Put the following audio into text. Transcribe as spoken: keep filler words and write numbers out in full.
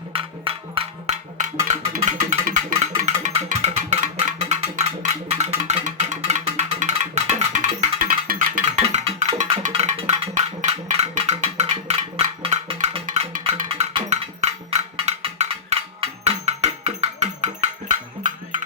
(no speech)